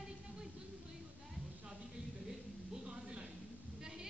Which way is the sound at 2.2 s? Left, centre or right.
Centre.